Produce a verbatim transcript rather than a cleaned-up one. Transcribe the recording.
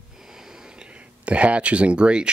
The hatch is in great